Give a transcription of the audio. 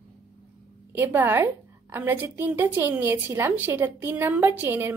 এবার আমরা যে তিনটা চেইন নিয়েছিলাম সেটা 3 নাম্বার চেইনের।